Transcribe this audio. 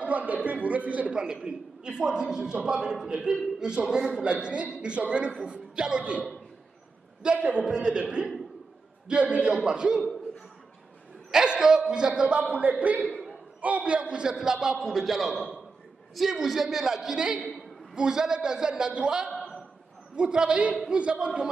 Donne des primes, vous refusez de prendre les primes. Il faut dire, je ne suis pas venu pour les primes, nous sommes venus pour la Guinée, nous sommes venus pour dialoguer. Dès que vous prenez des primes, 2 millions par jour, est-ce que vous êtes là-bas pour les primes ou bien vous êtes là-bas pour le dialogue? Si vous aimez la Guinée, vous allez dans un endroit, vous travaillez. Nous avons demandé.